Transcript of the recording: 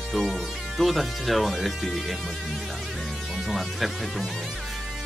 또 다시 찾아온 LSD 앤머신입니다. 네, 왕성한 트랙 활동으로.